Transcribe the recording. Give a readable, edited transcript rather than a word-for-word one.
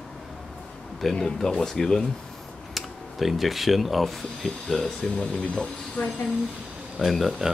Then the dog was given the injection of the same one, Imidox, and